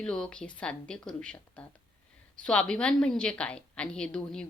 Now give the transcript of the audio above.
लोक हे साध्य करू शकतात. स्वाभिमान म्हणजे काय आणि हे दोन्ही.